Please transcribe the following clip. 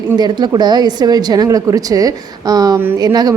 இந்த இடத்துல கூட இஸ்ரவேல் ஜனங்களை குறித்து என்ன.